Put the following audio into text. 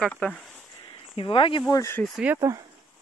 Как-то и влаги больше, и света.